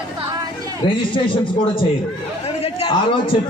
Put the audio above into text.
Registrations కూడా చేయరు. ఆ రోజు.